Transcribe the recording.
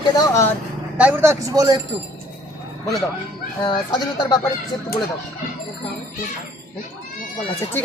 দাও। আর ড্রাইভার দা কিছু বলো, একটু বলে দাও, স্বাধীনতার ব্যাপারে কিছু একটু বলে দাও। আচ্ছা ঠিক।